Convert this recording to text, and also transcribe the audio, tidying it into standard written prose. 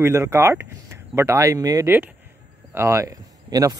Wheeler cart, but I made it in a